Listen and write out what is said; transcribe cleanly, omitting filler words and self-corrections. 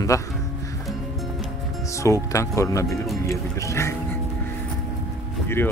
Da soğuktan korunabilir, uyuyabilir. Giriyor.